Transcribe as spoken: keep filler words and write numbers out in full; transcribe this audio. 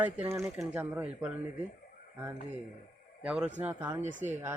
తినగానే ఇక్కడి నుంచి అందరం వెళ్ళిపోవాలనేది అది ఎవరు వచ్చినా స్నానం చేసి.